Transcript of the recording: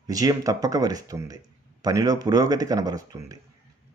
విజయం తప్పక వరిస్తుంది. పనిలో పురోగతి కనబరుస్తుంది.